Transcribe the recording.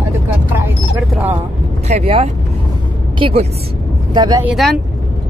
هذوك القراعي البرد راه très bien. كي قلت دابا إذا.